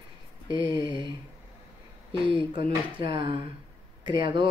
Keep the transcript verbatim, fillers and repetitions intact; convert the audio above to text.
Eh, y con nuestra creadora.